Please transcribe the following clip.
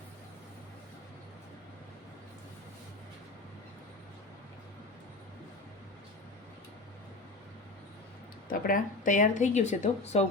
તો આપણે આ તૈયાર થઈ ગયું છે, તો સર્વ.